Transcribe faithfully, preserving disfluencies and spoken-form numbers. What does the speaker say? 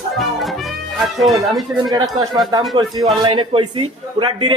আর শোন, আমি সেদিন একটা চশমার দাম করছি, অনলাইনে কইছি, পুরা ডিরেক্ট।